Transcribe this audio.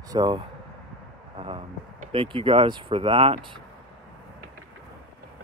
So thank you guys for that.